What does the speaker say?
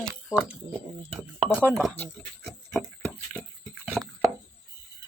ฟด บ่คนบ่